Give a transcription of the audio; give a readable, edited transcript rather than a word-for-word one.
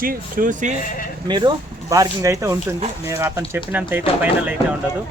చూసి మీరు బార్గింగ్ అయితే ఉంటుంది. మీరు అతను చెప్పినంత అయితే ఫైనల్ అయితే ఉండదు.